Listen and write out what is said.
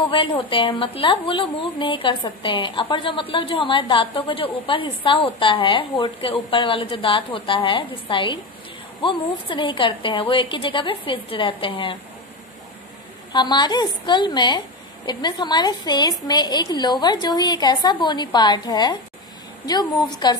Immobile होते हैं, मतलब वो लोग मूव नहीं कर सकते हैं। अपर जो मतलब जो हमारे दांतों का जो ऊपर हिस्सा होता है, होंठ के ऊपर वाला जो दांत होता है जिस साइड, वो मूव नहीं करते हैं, वो एक ही जगह पे फिक्स्ड रहते हैं। हमारे स्कल में, it means हमारे फेस में एक लोअर जो ही एक ऐसा बोनी पार्ट है जो मूव कर।